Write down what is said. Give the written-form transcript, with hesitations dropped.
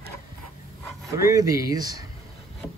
Through these.